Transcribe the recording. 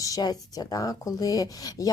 Щастя, да? Коли я.